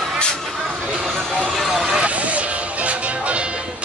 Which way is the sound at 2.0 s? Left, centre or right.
Right.